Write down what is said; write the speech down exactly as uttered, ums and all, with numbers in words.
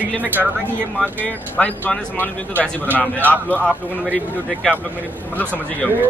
इसलिए मैं कह रहा था कि ये मार्केट भाई पुराने सामान के लिए तो वैसे ही बदनाम है। आप लोग आप लोगों ने मेरी वीडियो देख के आप लोग मेरी मतलब समझ ही गए होंगे।